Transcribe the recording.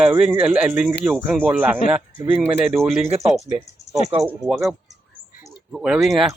วิ่งไอ้ลิงก็อยู่ข้างบนหลังนะวิ่งไม่ได้ดูลิงก็ตกเด็กตกก็หัวก็ แล้ววิ่งนะ